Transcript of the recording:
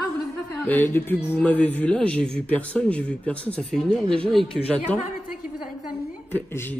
Ah, vous n'avez pas fait un Mais depuis que vous m'avez vu là, j'ai vu personne, ça fait une heure déjà et que j'attends. Il n'y a pas un médecin qui vous a examiné?